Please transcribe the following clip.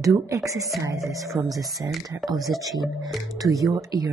Do exercises from the center of the chin to your ear.